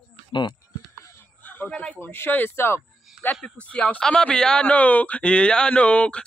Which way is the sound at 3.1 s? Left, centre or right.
Centre.